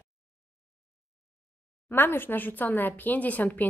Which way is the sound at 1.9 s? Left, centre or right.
Left.